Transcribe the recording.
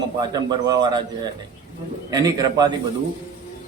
પાંચમ ભરવાવાળા છે, એની કૃપાથી બધું.